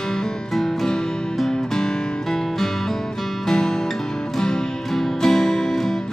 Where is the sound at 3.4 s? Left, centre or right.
Centre.